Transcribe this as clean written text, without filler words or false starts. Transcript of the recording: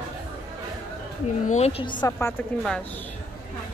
E um monte de sapato aqui embaixo.